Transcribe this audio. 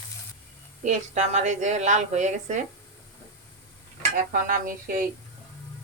পেঁয়াজটা আমার এই যে লাল হয়ে গেছে। এখন আমি সেই